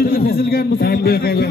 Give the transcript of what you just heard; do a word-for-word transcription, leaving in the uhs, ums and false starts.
O'tkazilgan musobaqa.